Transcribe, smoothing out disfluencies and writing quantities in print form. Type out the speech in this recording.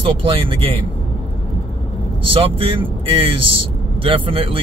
Still playing the game. Something is definitely